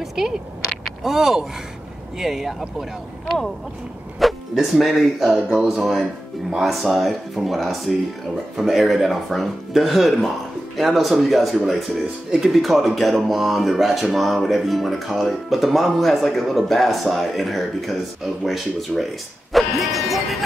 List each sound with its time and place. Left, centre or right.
0.0 s a sound: centre
1.0 s speech: centre
4.2 s speech: centre
19.5 s music: centre